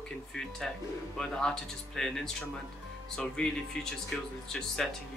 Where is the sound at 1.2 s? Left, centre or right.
Centre.